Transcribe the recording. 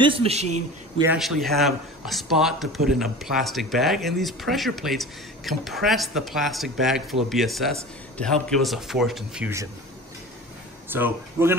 This machine, we actually have a spot to put in a plastic bag, and these pressure plates compress the plastic bag full of BSS to help give us a forced infusion. So we're going